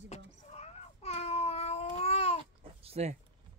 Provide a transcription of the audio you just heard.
سه.